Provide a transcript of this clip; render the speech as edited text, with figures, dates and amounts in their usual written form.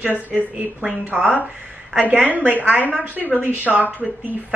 Just is a plain top. Again, like, I'm actually really shocked with the